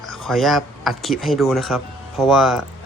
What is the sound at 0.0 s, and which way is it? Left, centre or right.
Speech, centre.